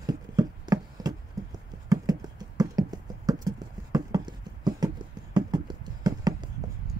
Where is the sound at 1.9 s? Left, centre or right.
Centre.